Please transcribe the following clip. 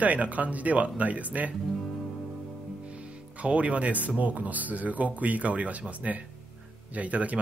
たいな感じではないですね。香りはね、スモークのすごくいい香りがしますね。じゃあいただきます。